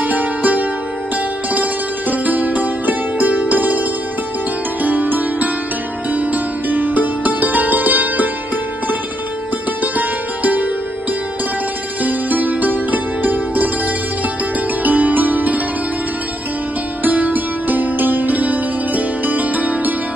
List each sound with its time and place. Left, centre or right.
0.0 s music: right
4.8 s music: right
9.9 s music: right
12.0 s music: right
14.8 s music: right
17.0 s music: right